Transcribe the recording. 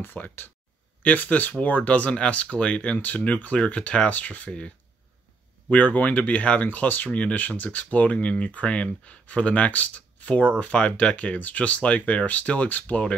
Conflict. If this war doesn't escalate into nuclear catastrophe, we are going to be having cluster munitions exploding in Ukraine for the next 4 or 5 decades, just like they are still exploding.